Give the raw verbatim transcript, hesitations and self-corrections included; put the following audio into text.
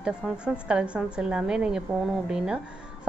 இந்த functions collections எல்லாமே நீங்கள் போகணும் அப்படின்னா.